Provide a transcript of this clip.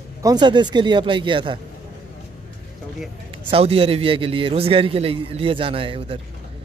कौन सा देश के लिए अप्लाई किया था? सऊदी अरेबिया के लिए, रोजगारी के लिए जाना है उधर।